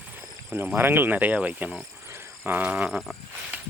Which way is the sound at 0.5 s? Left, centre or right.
Right.